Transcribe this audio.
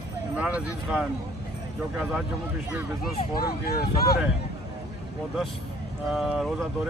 इमरान अजीज़ खान, जो कि आज़ाद Jammu Kashmir business forum के सदर हैं, वो 10 रोज़ा दौरे।